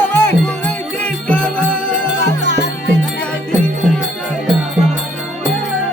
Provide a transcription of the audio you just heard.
குறை தீர்க்கவா.